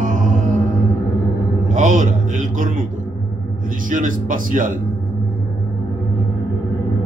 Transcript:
La hora del cornudo, edición espacial.